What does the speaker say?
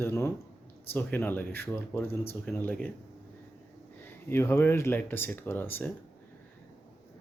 যেন চোখে না লাগে, শোয়ার পরে যেন চোখে না লাগে, এইভাবে লাইটটা সেট করা আছে।